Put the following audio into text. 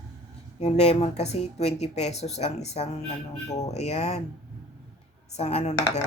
Yung lemon kasi 20 pesos ang isang ano buo. Ayan. Isang ano na, guys.